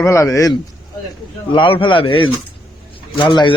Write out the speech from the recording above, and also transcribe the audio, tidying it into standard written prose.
ফেলাবেন, লাল ফেলাবেন, ঝাল লাগে।